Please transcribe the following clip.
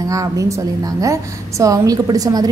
அப்படின்னு சொல்லியிருந்தாங்க. ஸோ அவங்களுக்கு பிடிச்ச மாதிரி.